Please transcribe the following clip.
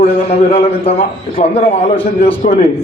ఏదన్నా విరాళం ఇద్దామా, ఇట్లా అందరం ఆలోచన చేసుకొని.